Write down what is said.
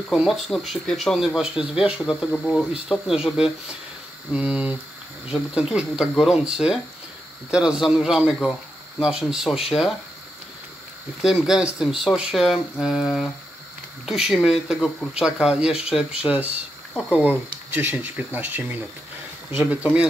Tylko mocno przypieczony właśnie z wierzchu, dlatego było istotne, żeby ten tłuszcz był tak gorący. I teraz zanurzamy go w naszym sosie. I w tym gęstym sosie dusimy tego kurczaka jeszcze przez około 10-15 minut, żeby to mięso